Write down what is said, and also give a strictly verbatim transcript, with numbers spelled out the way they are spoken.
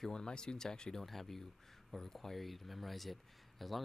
You're one of my students, I actually don't have you or require you to memorize it. As long